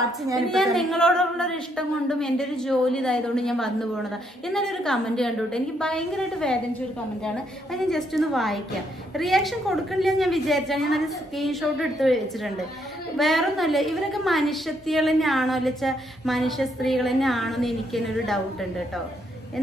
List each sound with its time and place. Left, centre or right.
0.5 s a woman's voice: centre